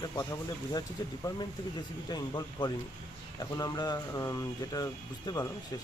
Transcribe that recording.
কথা বলে বোঝা যাচ্ছে যে ডিপার্টমেন্ট থেকে জেসিবিটা ইনভলভ করেনি। এখন আমরা যেটা বুঝতে পারলাম।